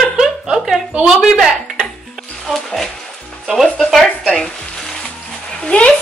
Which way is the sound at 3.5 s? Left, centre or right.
Centre.